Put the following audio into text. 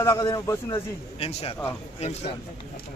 دغه بسونه ځي. ان شاء الله، ان شاء الله.